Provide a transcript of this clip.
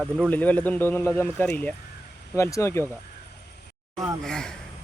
അതിന്റെ ഉള്ളിൽ വല്ലതുണ്ടോ എന്നുള്ളത് നമുക്കറിയില്ല. വലിച്ചു നോക്കി നോക്കാം.